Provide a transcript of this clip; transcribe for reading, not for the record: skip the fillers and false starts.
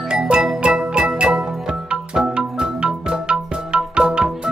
(no speech)